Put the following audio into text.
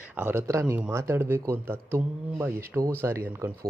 ಅವ್ರ ಹತ್ರ ನೀವು ಮಾತಾಡಬೇಕು ಅಂತ ತುಂಬ ಎಷ್ಟೋ ಸಾರಿ ಅಂದ್ಕೊಂಡು.